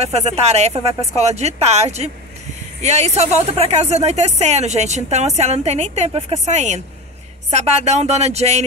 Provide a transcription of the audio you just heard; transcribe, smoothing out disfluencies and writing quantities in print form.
Vai fazer tarefa, vai pra escola de tarde. E aí só volta pra casa anoitecendo, gente. Então, assim, ela não tem nem tempo pra ficar saindo. Sabadão, Dona Jane.